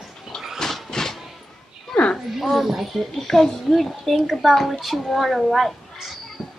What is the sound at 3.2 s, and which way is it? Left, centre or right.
Speech, centre.